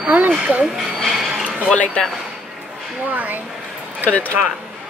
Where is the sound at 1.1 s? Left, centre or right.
Centre.